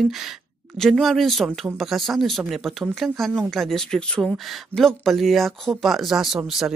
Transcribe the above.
January 31 2023 thleng khan Lawngtlai District chhung Block palia khawpa 70.